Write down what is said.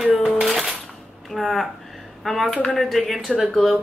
Use. I'm also gonna dig into the Glow.